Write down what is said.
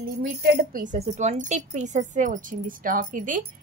Limited pieces, 20 pieces వచ్చింది stock ఇది.